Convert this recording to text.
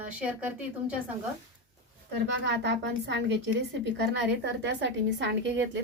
Share करते तुमच्या संग. तर बघा, आता आपण सांडग्याची रेसिपी करणार आहे. तर त्यासाठी मी सांडगे घेतले.